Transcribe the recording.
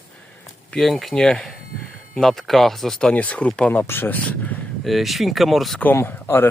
Pięknie. Natka zostanie schrupana przez świnkę morską, a